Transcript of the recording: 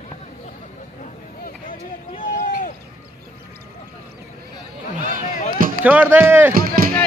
छोड़ दे।